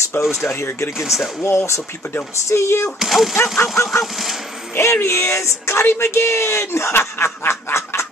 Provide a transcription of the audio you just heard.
Exposed out here. Get against that wall so people don't see you. Oh, oh, oh, oh, oh. There he is. Got him again.